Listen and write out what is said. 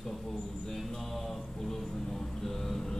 Pol zemljo položeno.